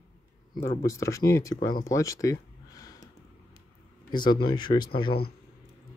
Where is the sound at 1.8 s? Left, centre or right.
Centre.